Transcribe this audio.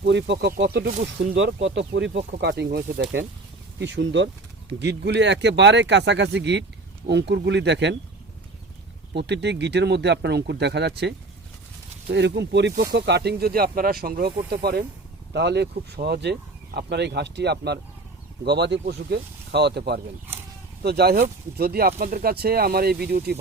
পরিপক্ক কতটুকু সুন্দর, কত পরিপক্ক কাটিং হয়েছে দেখেন কি সুন্দর। গিটগুলি একেবারে কাছাকাছি গিট, অঙ্কুরগুলি দেখেন প্রতিটি গিটের মধ্যে আপনার অঙ্কুর দেখা যাচ্ছে। তো এরকম পরিপক্ক কাটিং যদি আপনারা সংগ্রহ করতে পারেন তাহলে খুব সহজে আপনার এই ঘাসটি আপনার গবাদি পশুকে খাওয়াতে পারবেন। তো যাই হোক, যদি আপনাদের কাছে আমার এই ভিডিওটি